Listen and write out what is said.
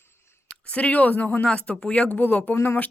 Серйозного наступу, як було повномасштабного.